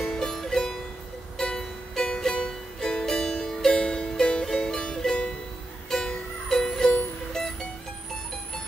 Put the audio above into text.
(no speech)